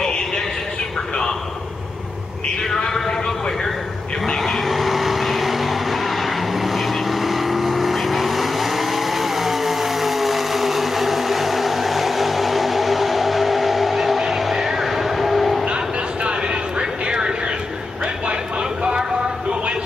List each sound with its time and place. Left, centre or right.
2.9 s vehicle: centre
4.4 s vehicle: centre
15.6 s vehicle: right